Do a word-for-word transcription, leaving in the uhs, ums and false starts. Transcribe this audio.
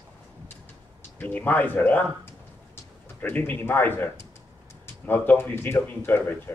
Minimizer, huh? Really minimizer. Not only zero mean curvature.